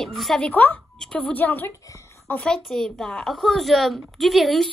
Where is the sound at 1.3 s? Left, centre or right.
Left.